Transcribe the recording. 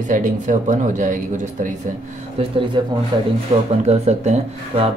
Setting से open हो जाएगी कुछ इस तरीके से। तो इस तरीके से फ़ोन सेटिंग्स को ओपन कर सकते हैं। तो आप।